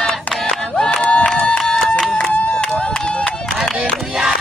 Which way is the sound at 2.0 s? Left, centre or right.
Centre.